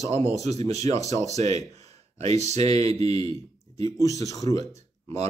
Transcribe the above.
Almal, soos die Messias self sê, hy sê die oes is groot, maar